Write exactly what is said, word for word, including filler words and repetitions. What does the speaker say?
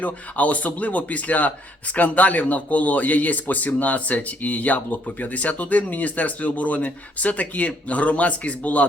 А особливо після скандалів навколо яєць по сімнадцять і яблук по п'ятдесят один в Міністерстві оборони, все-таки громадськість була.